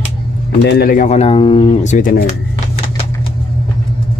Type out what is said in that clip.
And then lalagyan ko ng sweetener.